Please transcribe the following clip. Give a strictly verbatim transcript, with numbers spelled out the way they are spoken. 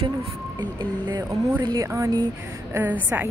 شنو الأمور اللي أني سعيدة.